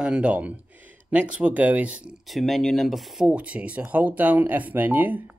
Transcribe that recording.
Turned on. Next we'll go is to menu number 40. So hold down F menu.